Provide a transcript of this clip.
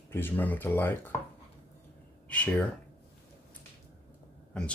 Please remember to like, share, and